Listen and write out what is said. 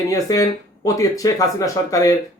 নিয়েছেন পতিত শেখ হাসিনা সরকারের।